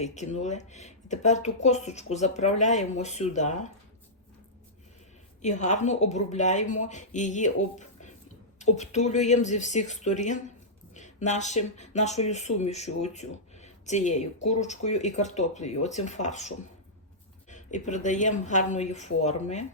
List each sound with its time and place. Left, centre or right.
0.0 s speech: left
5.4 s speech: left